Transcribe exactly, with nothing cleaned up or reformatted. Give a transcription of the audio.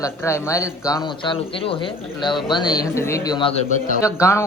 Try મારી, ગાણું ચાલુ કર્યું છે, એટલે હવે બને એ વિડીયોમાં આગળ બતાવો. એક ગાણું.